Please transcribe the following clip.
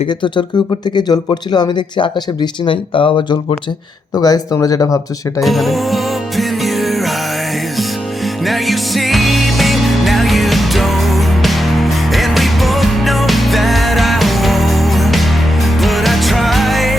তো চরকির উপর থেকে জল পড়ছিল, আমি দেখছি আকাশে বৃষ্টি নাই, তাও আবার জল পড়ছে। তো গাইস, তোমরা যেটা ভাবছো সেটাই এখানে। Open your eyes. Now you see me, now you don't. And we both know that I won't. But I try.